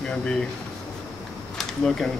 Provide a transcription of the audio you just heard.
You're going to be looking.